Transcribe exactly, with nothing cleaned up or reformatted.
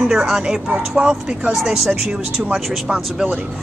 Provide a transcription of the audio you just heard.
On April twelfth because they said she was too much responsibility.